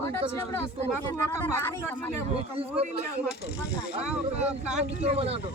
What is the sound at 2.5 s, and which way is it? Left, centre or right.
Speech, centre.